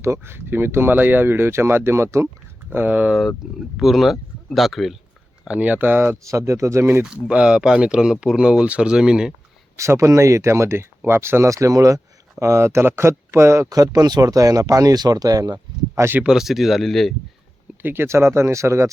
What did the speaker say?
हे मी तुम्हाला या व्हिडिओच्या माध्यमातून पूर्ण दाखवेल. आणि आता सध्या तर जमिनीत पहा मित्रांनो, पूर्ण ओलसर जमीन आहे, वापसा पण नाही आहे त्यामध्ये. वापसा नसल्यामुळं त्याला खत पण सोडता येणार, पाणी सोडता येणार, अशी परिस्थिती झालेली आहे. ठीक आहे, चला आता निसर्गाचा.